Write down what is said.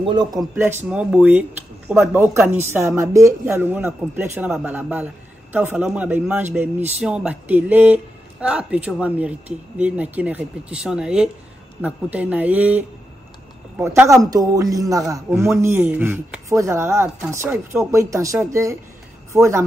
Ngolo complexe moko boye po bato baokanisa mabe ya longo na complexe wana babalabala. Ntango fala omona baimage, baémission, batélé, ah, petit va mériter. Nde nakei na répétition na ye, nakutani na ye. Bon, taka moto olingaka omoni ye, faut ozalaka attention, so okwei tension te, faut.